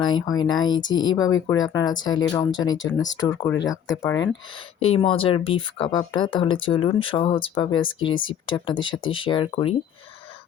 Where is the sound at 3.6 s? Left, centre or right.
Left.